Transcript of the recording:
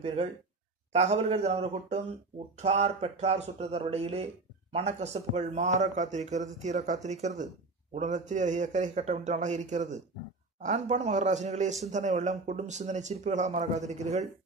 தகவல்கள் தினவர கூட்டம். உற்றார் பெற்றார் சுற்றத்தார் இடையிலே மனக்கசப்புகள் மாற காத்திருக்கிறது, தீர காத்திருக்கிறது. உடலத்தில் அக்கறை கட்ட வேண்டிய நாளாக இருக்கிறது. அன்பான மகராசினிகளே, சிந்தனை வெள்ளம் கூடும், சிந்தனை சிற்பிகளாக மாற காத்திருக்கிறீர்கள்.